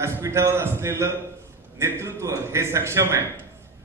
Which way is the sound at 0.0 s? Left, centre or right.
Right.